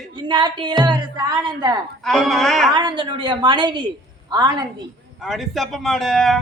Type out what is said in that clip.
இந்நாட்டு இளவரசர் ஆனந்த. ஆமா. ஆனந்தனுடைய மனைவி ஆனந்தி. அடி சப்ப மாடு.